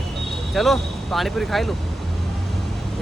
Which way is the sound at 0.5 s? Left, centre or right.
Centre.